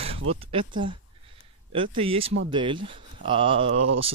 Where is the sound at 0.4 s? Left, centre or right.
Centre.